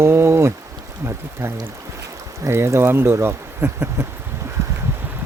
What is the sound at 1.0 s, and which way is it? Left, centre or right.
Speech, right.